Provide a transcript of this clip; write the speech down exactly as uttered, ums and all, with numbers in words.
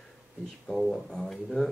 Ich baue eine.